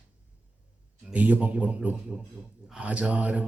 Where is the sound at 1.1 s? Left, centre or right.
Right.